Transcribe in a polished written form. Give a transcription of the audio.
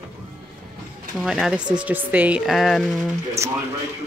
Right, now this is just the